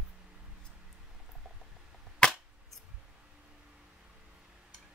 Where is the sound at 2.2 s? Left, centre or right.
Centre.